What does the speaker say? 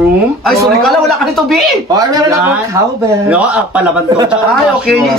Ay, sorry ka lang, wala ka nito, B! Oh, meron akong cowbell. No, palaban to. Ay, okay.